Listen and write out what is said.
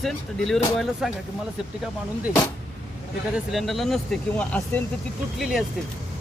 असेल तर डिलिव्हरी बॉयला सांगा की मला सेफ्टी कॅप आणून दे. एखाद्या सिलेंडरला नसते किंवा असेल तर ती तुटलेली असते.